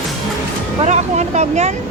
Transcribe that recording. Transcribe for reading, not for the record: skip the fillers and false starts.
Para akong ano tawag niyan?